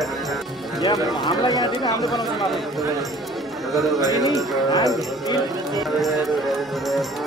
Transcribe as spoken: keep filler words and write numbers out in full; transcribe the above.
यहाँ हामीलाई यहाँ दिनु, हामीले बनाउँछौँ आफै। चिनी, धान, तिल।